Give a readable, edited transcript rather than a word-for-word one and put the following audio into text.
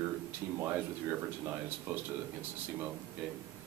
Team-wise with your effort tonight as opposed to against the SEMO game?